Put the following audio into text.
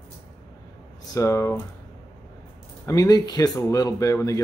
So, I mean, they kiss a little bit when they get